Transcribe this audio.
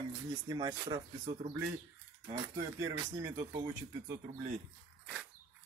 Не снимать штраф 500 рублей. Кто ее первый снимет, тот получит 500 рублей.